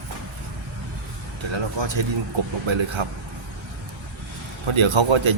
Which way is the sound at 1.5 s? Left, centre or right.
Right.